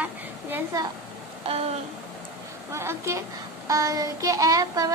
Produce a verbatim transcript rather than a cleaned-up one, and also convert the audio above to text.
Biasa um, okey, uh, K L.